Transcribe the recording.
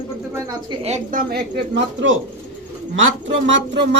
করতে পারেন আজকে একদম এক রেট মাত্র মাত্র মাত্র।